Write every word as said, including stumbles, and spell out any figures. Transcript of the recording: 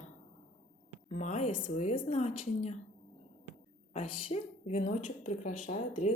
Має своє значення. А ще віночок прикрашає три.